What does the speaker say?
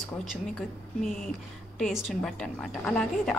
చేసుకోవచ్చు మీకు మీ టేస్ట్ని బట్టి అనమాట. అలాగే ఇది.